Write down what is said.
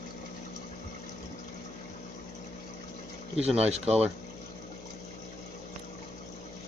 He's a nice color.